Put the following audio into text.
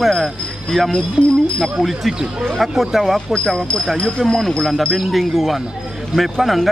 Ya mobulu na politike, akota awa, akota awa, akota yo mpe mwana okolanda be ndenge wana. Mais mpa na ngai.